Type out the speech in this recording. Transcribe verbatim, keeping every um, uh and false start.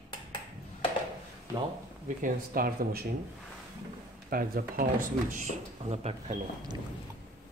Now we can start the machine by the power switch on the back panel.